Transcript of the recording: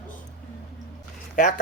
এক।